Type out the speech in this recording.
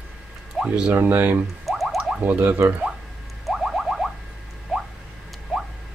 Username, whatever.